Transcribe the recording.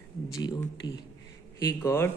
GOT, he got.